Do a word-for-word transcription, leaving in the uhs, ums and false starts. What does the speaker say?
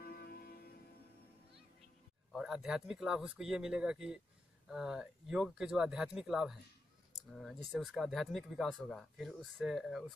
और आध्यात्मिक लाभ उसको ये मिलेगा कि योग के जो आध्यात्मिक लाभ हैं, जिससे उसका आध्यात्मिक विकास होगा, फिर उससे उस।